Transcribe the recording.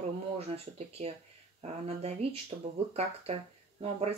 Можно все-таки надавить, чтобы вы как-то, ну, обратили.